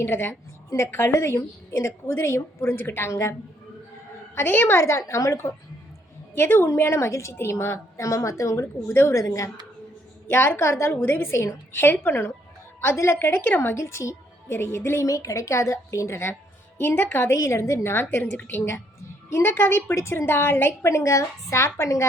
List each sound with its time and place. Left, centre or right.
0.0 s a woman's voice: left
4.4 s a woman's voice: left
4.8 s a woman's voice: left
8.9 s a woman's voice: left
9.1 s a woman's voice: left
10.2 s a woman's voice: left
15.0 s a woman's voice: left